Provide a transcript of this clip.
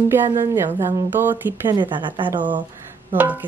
준비하는 영상도 뒤편에다가 따로 넣어 놓겠습니다.